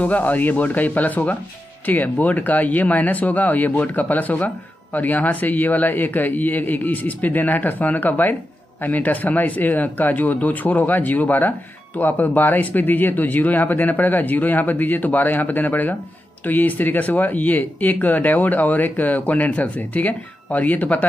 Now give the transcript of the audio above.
होगा और ये बोर्ड का ये प्लस होगा, ठीक है। बोर्ड का ये माइनस होगा और ये बोर्ड का प्लस होगा। और यहाँ से ये वाला एक ये एक इस पे देना है ट्रांसफार्मर का wire, I mean transformer इस का जो दो छोर होगा 0 12, तो आप 12 इस पर दीजिए तो 0 यहाँ पर देना पड़ेगा, 0 यहाँ पर दीजिए तो 12 यहाँ पर देना पड़ेगा। तो ये इस तरीके से हुआ, ये एक डायोड और एक कंडेंसर से, ठीक है। और ये तो पता।